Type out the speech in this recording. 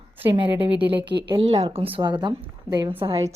ശ്രീമേരിയുടെ വീഡിയോയിലേക്ക് എല്ലാവർക്കും സ്വാഗതം. ദൈവം സഹായിച്ച്.